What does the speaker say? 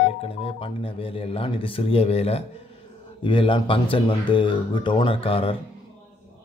ஏற்கனவே பண்ணின வேலையெல்லாம் இது சிறிய வேலை. இவையெல்லாம் ஃபங்க்ஷன் வந்து வீட்டு ஓனர்காரர்.